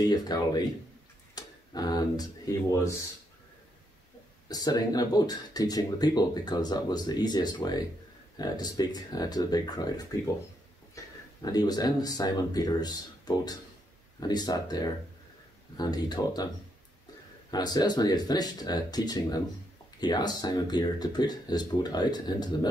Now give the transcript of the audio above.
Sea of Galilee, and he was sitting in a boat teaching the people because that was the easiest way to speak to the big crowd of people. And he was in Simon Peter's boat, and he sat there and he taught them. And it says when he had finished teaching them, he asked Simon Peter to put his boat out into the